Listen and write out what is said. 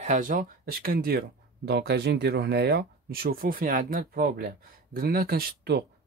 حاجة اش كنديرو؟ Donc اجي نديرو هنايا نشوفو فين عندنا ال problème. قلنا كنشدو.